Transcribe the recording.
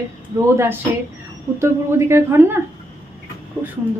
রোদ আসে, উত্তর পূর্ব দিকের ঘর না, খুব সুন্দর।